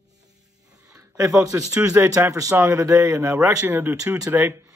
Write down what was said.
Hey folks, it's Tuesday, time for Song of the Day, and we're actually going to do two today.